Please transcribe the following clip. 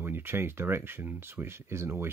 When you change directions, which isn't always